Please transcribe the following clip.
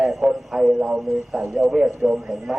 แต่คนไทยเรามีไสยเวทโยมเห็นไหม